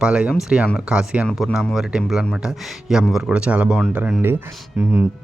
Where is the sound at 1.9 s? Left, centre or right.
Centre.